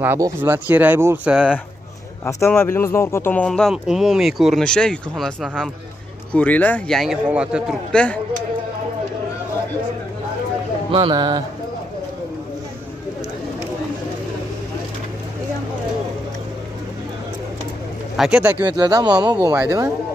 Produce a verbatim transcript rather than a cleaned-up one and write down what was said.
Labo xizmat kerak bo'lsa, avtomobilimizni orqa tomonidan umumiy ko'rinishi, yukxonasini ham ko'ringlar, yangi holatda turibdi. Mana aka, dokumentlardan muammo bo'lmaydimi?